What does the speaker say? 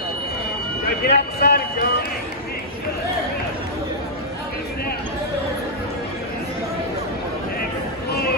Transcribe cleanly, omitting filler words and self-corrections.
Get out beside him, John.